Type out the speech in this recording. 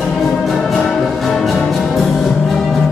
(no speech)